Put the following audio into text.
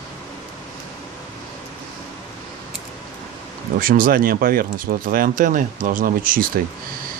В общем, задняя поверхность вот этой антенны должна быть чистой.